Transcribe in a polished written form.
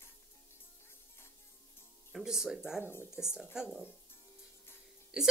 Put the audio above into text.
I'm just like vibing with this stuff. Hello. It's